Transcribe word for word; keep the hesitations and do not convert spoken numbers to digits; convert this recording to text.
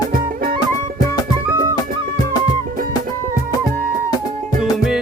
তুমি।